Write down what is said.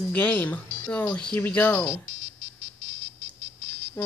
Game. So here we go.